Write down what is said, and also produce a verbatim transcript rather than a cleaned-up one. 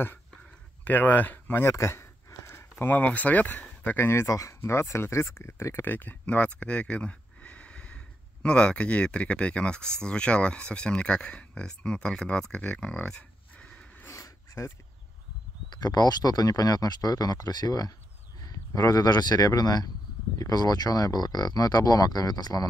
Первая монетка. По-моему, совет. Так я не видел. двадцать или тридцать три копейки. двадцать копеек видно. Ну да, какие три копейки? У нас звучало совсем никак. То есть, ну, только двадцать копеек могло быть. Советский. Копал что-то, непонятно что это, но красивое. Вроде даже серебряное. И позолоченное было когда-то. Но это обломок, там видно сломан.